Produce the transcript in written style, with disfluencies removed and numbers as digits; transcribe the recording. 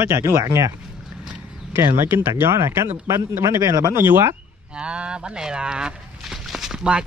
Quá trời kính quạt nha. Cái này máy kính tạt gió nè, bánh này của em là bánh bao nhiêu watt? Bánh này là 3.